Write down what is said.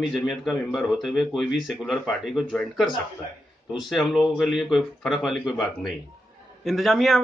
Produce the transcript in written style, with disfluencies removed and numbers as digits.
जमीयत का मेंबर होते हुए कोई भी सेकुलर पार्टी को ज्वाइन कर सकता है, तो उससे हम लोगों के लिए कोई फर्क वाली कोई बात नहीं। इंतजामिया।